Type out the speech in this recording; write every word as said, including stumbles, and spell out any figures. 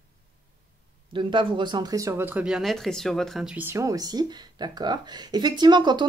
De ne pas vous recentrer sur votre bien-être et sur votre intuition aussi, d'accord? Effectivement, quand on